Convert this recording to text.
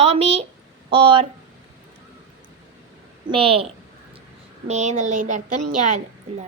Me or may. May എന്നുള്ളതിന്റെ അർത്ഥം ഞാൻ എന്നാണ്.